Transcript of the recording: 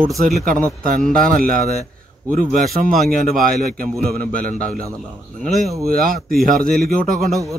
Road സൈഡിൽ കടന്ന് തണ്ടാനല്ലാതെ ഒരു വിഷം വാങ്ങി അവന്റെ വായിൽ വെക്കാൻ പോലും അവന് ബലം ഉണ്ടാവില്ല എന്നുള്ളതാണ്. നിങ്ങൾ ആ തീഹാർ ജയിലിലേക്കോട്ടൊക്കെ കൊണ്ട്.